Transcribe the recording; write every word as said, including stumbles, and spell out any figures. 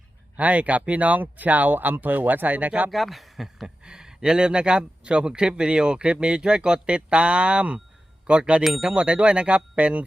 ให้กับพี่น้องชาวอำเภอหัวไทรนะครับครับ อย่าลืมนะครับชมคลิปวิดีโอคลิปนี้ช่วยกดติดตาม กดกระดิ่งทั้งหมดให้ด้วยนะครับ เป็น